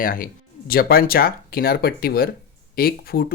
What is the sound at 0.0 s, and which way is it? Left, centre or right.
Speech, left.